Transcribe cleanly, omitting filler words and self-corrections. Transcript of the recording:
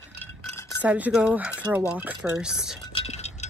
Decided to go for a walk first.